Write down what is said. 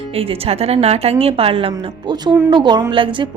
এই যে ছাতাটা না টাঙিয়ে পারলাম না, প্রচণ্ড গরম লাগছে।